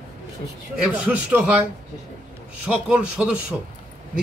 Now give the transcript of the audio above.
সুষ্ঠু হয়, সকল সদস্য।